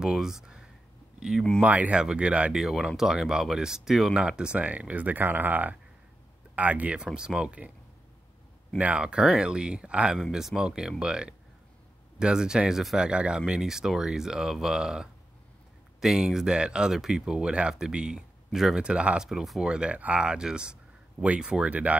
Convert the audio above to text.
You might have a good idea what I'm talking about, but it's still not the same as the kind of high I get from smoking. Now, currently, I haven't been smoking, but doesn't change the fact I got many stories of things that other people would have to be driven to the hospital for that I just wait for it to die.